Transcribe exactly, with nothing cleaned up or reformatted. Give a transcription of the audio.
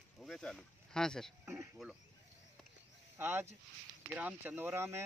हो गया चालू? हाँ सर। बोलो। आज ग्राम चंदौरा में।